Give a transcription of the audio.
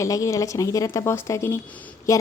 ಎಲ್ಲಾಗಿದ್ದೀರಲ್ಲ, ಚೆನ್ನಾಗಿದ್ದೀರ ಅಂತ ಭಾವಿಸ್ತಾ ಇದ್ದೀನಿ. ಯಾರು.